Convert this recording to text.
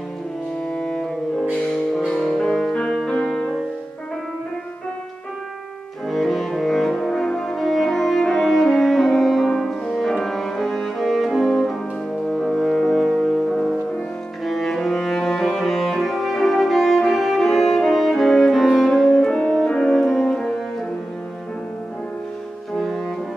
(no speech)